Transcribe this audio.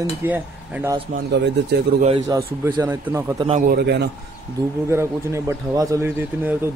Change किया है। And आसमान का वेदर चेक करो गाइस, आज सुबह से ना इतना खतरनाक हो रखा है ना, धूप वगैरह कुछ नहीं, बट हवा चल रही थी इतनी देर तो।